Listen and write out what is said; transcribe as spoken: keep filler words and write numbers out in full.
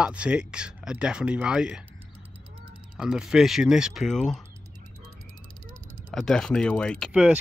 Tactics are definitely right, and the fish in this pool are definitely awake. First